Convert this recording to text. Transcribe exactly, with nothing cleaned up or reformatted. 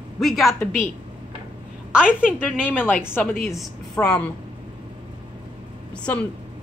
We got the beat. I think they're naming like some of these from some.